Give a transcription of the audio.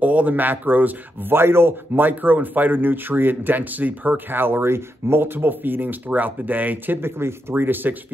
All the macros, vital micro and phytonutrient density per calorie, multiple feedings throughout the day, typically 3 to 6